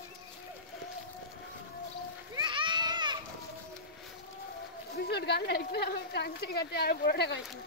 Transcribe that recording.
ভীষণ গান লাগবে, আমার টানতে কাটতে আর বড় টাকা।